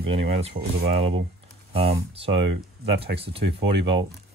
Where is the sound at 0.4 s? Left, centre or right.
Centre.